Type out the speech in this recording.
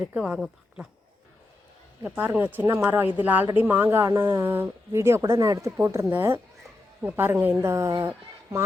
இருக்குது, வாங்க பார்க்கலாம். இங்கே பாருங்கள், சின்ன மரம். இதில் ஆல்ரெடி மாங்காய் ஆன வீடியோ கூட நான் எடுத்து போட்டிருந்தேன். இங்கே பாருங்கள், இந்த.